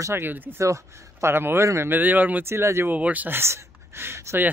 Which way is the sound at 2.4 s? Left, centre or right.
Right.